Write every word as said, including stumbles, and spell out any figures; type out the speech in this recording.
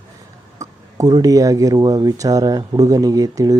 ಕುರುಡಿಯಾಗಿರುವ ವಿಚಾರ ಹುಡುಗನಿಗೆ.